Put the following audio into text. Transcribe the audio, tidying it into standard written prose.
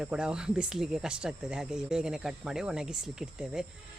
ಕೂಡ ಬಿಸಿಲಿಗೆ ಕಷ್ಟ ಆಗ್ತದೆ. ಹಾಗೆ ಬೇಗನೆ ಕಟ್ ಮಾಡಿ ಒಣಗಿಸ್ಲಿಕ್ಕೆ ಇಡ್ತೇವೆ.